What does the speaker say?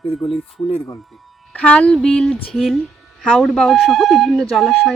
গলির ফুলের গল্পে। খাল, বিল, ঝিল, হাওর বাওর সহ বিভিন্ন জলাশয়।